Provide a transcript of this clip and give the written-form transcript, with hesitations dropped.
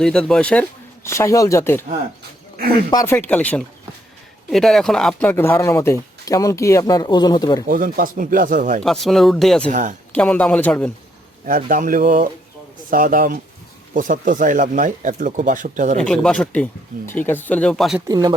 দুই দাঁত বয়সের শাহিওয়াল জাতের। হ্যাঁ। খুবই পারফেক্ট কালেকশন। এটার এখন আপনার ধারণা মতে কেমন কি আপনার ওজন হতে পারে? ওজন 5 মণ প্লাস হবে ভাই। 5 মণের ঊর্ধ্বে আছে। হ্যাঁ। কেমন দাম হলে ছাড়বেন? এর দাম নেব, চা দাম 75 চাই লাভ নাই, 1,62,000। 1,62,000। ঠিক আছে, চলে যাবো পাশের 3 নম্বর।